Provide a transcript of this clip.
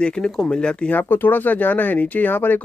देखने को मिल जाती है। आपको थोड़ा सा जाना है नीचे, यहाँ पर एक।